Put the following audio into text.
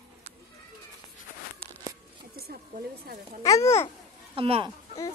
Amo.